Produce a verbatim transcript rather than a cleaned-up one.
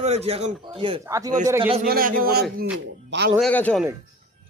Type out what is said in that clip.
পেরেছি এখন কি আতিবাদের গেঞ্জি গেঞ্জি মানে এখন পরে। ওরা, উম, বাল হয়ে গেছে অনেক।